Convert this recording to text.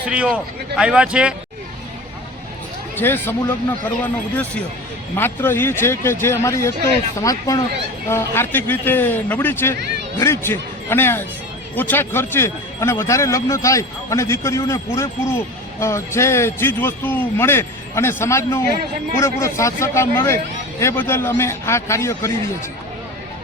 શ્રીઓ આવ્યા છે. જે સમૂહ લગ્ન કરવાનો ઉદ્દેશ્ય માત્ર એ છે કે જે અમારી એક તો સમાજ પણ આર્થિક રીતે નબળી છે, ગરીબ છે અને ઓછા ખર્ચે અને વધારે લગ્ન થાય અને દીકરીઓને પૂરેપૂરું જે ચીજ વસ્તુ મળે અને સમાજનો પૂરેપૂરો સાથ સહકાર મળે એ બદલ અમે આ કાર્ય કરી રહ્યા છીએ.